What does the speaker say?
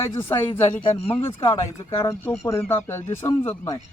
Size झाली का मगच काढायचं, कारण तोपर्यंत आपल्याला ते समजत नाही.